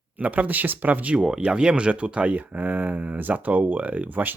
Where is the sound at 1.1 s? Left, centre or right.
Centre.